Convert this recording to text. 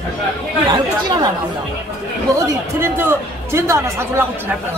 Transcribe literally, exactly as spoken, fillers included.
니 알고 지랄하나, 뭐 어디 트렌드 젠더 하나 사주려고 지랄.